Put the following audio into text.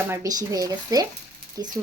আমার বেশি হয়ে গেছে কিছু।